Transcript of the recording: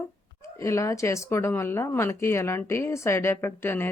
ఇలా చేసుకోవడం వల్ల మనకి ఎలాంటి సైడ్ ఎఫెక్ట్ అనేది.